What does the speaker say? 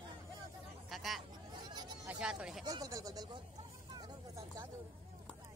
काका अशा थोडे. बिलकुल बिलकुल बिलकुल.